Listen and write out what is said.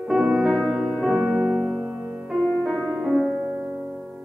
(no speech)